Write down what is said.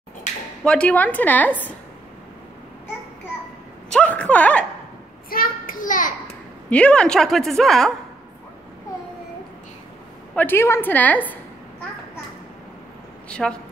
What do you want, Inez? Chocolate. Chocolate? Chocolate. You want chocolate as well? What do you want, Inez? Chocolate.